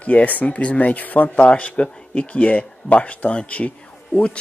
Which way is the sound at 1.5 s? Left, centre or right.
Left.